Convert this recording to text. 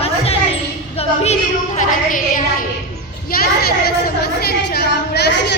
समस्यांनी गंभीर रूप धारण केले आहे. या सर्व समस्यांच्या मुळाशी.